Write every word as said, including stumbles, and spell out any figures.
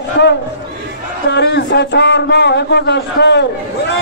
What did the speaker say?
در این سه چهار ماه گذشته.